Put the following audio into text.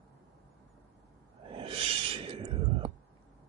Your shoe.